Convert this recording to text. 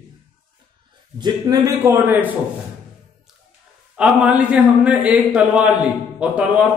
जितने भी कॉर्डेट्स होते हैं, अब मान लीजिए हमने एक तलवार ली और तलवार